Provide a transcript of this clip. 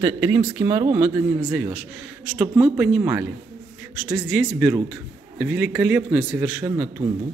Римским орлом это не назовешь. Чтоб мы понимали, что здесь берут великолепную совершенно тумбу.